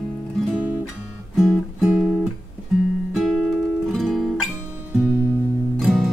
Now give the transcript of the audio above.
(no speech)